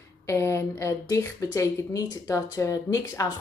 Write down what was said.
En dicht betekent niet dat er niks aan